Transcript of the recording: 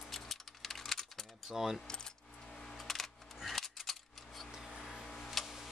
The clamps on.